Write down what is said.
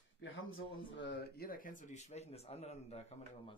Wir haben so unsere, jeder kennt so die Schwächen des anderen und da kann man immer mal